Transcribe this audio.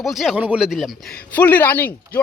বলছি, এখনও বলে দিলাম, ফুললি রানিং।